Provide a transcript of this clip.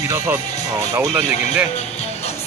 밀어서 나온다는 얘기인데.